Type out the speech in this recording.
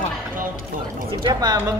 Xin phép mâm.